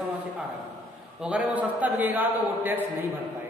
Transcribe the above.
वहाँ से आ रहा है। और अगर वो सस्ता बिकेगा तो वो टैक्स नहीं भर पाएगा।